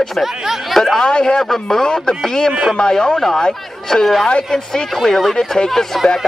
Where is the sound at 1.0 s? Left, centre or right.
Left.